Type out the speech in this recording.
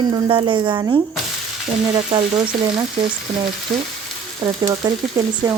ఉండాలే కానీ ఎన్ని రకాల దోశలైనా చేసుకునేయచ్చు. ప్రతి ఒక్కరికి తెలిసే.